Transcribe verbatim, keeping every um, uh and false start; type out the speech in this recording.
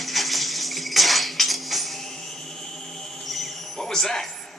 What was that?